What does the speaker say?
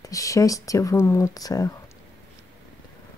Это счастье в эмоциях.